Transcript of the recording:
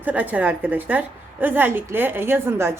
Açar arkadaşlar. Özellikle yazında açar.